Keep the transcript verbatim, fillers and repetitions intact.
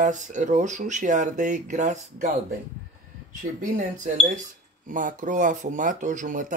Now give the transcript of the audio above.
Roșu și ardei gras galben. Și bineînțeles macro afumat, o jumătate.